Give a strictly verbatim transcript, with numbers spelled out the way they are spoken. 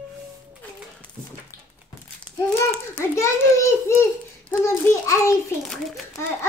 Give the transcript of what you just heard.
I don't know if this is gonna be anything. I